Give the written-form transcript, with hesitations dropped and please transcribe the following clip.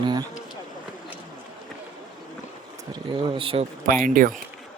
तर ह्यो असो पायंड्यो.